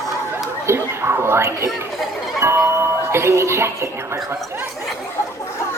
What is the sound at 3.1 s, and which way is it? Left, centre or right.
Speech, right.